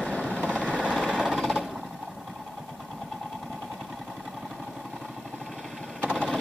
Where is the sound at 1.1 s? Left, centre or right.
Centre.